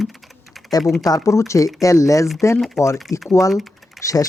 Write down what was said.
এবং তারপর হচ্ছে a less than or equal শেষ।